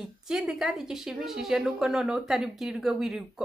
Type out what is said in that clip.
Ikindi kandi gishimishije ni uko noneho utari bwirirwe wirirwa.